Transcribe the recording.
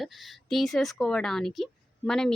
తీసేసుకోవడానికి మనం.